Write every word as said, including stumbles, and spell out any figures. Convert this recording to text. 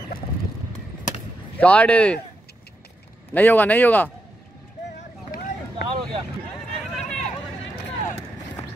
Shot नहीं होगा, नहीं होगा। चार हो गया।